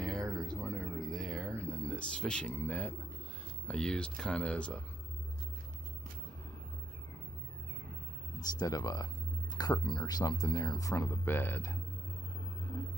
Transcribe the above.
There's one over there, and then this fishing net I used kind of as a, instead of a curtain or something there in front of the bed.